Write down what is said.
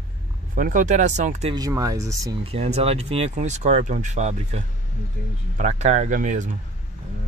Foi a única alteração que teve demais, assim, que antes ela vinha com Scorpion de fábrica. Entendi. Pra carga mesmo.